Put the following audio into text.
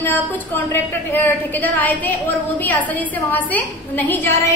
कुछ कॉन्ट्रैक्टर ठेकेदार आए थे और वो भी आसानी से वहां से नहीं जा रहे।